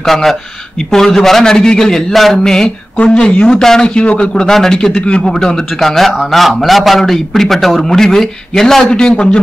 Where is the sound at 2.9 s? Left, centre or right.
Left.